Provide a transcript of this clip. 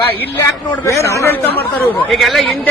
ಇಲ್ಲಿ ಯಾಕೆ ನೋಡ್ಬೇಕು? ಆಡಳಿತ ಮಾಡ್ತಾರೆ ಇವರು. ಈಗೆಲ್ಲ ಹಿಂದೆ.